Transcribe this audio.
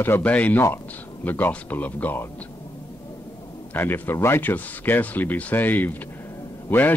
Obey not the gospel of God. And if the righteous scarcely be saved, where